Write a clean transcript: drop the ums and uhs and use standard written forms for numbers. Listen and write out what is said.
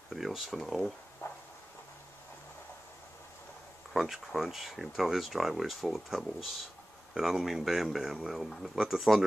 Adios, Fenol. Crunch, crunch. You can tell his driveway's full of pebbles. And I don't mean bam bam. Well, let the thunder